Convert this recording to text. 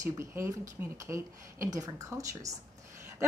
To behave and communicate in different cultures. Then